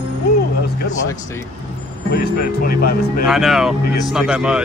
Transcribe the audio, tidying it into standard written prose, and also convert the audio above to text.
Ooh, that was a good one. 60. Well, you're spending 25 a spin. I know. It's not that much.